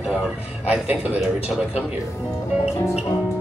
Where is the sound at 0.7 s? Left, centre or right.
Centre.